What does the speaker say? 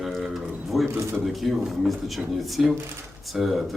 Двоє представників міста Чернівців. Це